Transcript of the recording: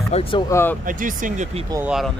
All right, so I do sing to people a lot on